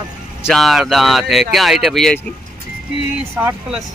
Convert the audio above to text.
चार दांत है। क्या हाइट है भैया इसकी? इसकी 60 प्लस।